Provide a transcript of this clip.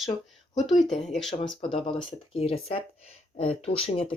Що готуйте, якщо вам сподобався такий рецепт тушення.